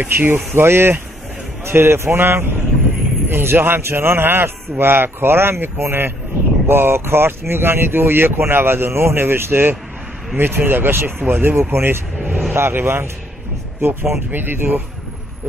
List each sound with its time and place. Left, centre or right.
0.0 s speech: right
0.6 s speech: right
14.3 s speech: right